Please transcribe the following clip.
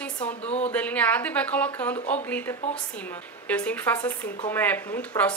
Extensão do delineado e vai colocando o glitter por cima. Eu sempre faço assim, como é muito próximo.